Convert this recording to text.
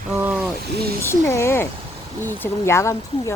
이 시내에 이 지금 야간 풍경.